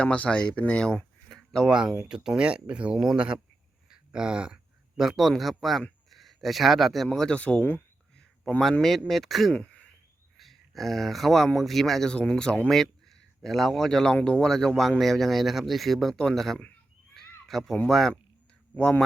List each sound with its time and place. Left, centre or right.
0.0 s speech: centre
1.3 s a sound: centre
1.6 s a man's voice: centre
7.3 s speech: left
8.4 s speech: centre
9.0 s speech: centre
9.5 s a sound: centre
10.3 s speech: centre
12.6 s speech: centre
18.7 s speech: centre